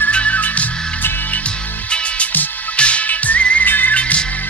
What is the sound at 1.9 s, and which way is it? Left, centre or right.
Music, left.